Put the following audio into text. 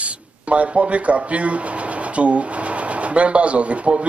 My public appeal to members of the public.